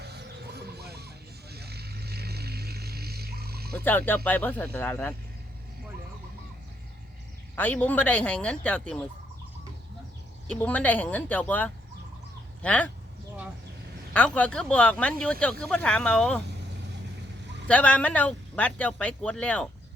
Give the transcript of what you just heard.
มื้อเช้าเจ้าไปบ่ตลาดนัด เอาอีบุ๋มบ่ได้ให้เงินเจ้าติมื้อ อีบุ๋มมันได้ให้เงินเจ้าบ่ ฮะ เอาข้อยคือบอกมันอยู่เจ้าคือบ่ถามเอา แต่ว่ามันเอาบัตรเจ้าไปกดแล้ว